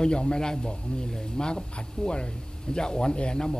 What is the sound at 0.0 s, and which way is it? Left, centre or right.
Speech, left.